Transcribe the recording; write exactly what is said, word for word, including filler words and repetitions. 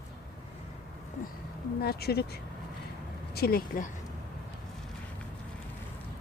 Bunlar çürük çilekler.